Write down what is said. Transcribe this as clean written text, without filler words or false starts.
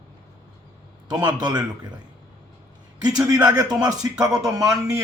তোমার দলের লোকেরাই। কিছুদিন আগে তোমার শিক্ষাগত মান নিয়ে।